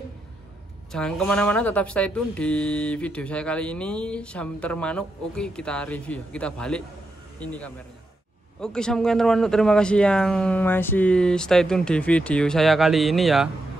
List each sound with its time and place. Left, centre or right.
0.9 s speech: centre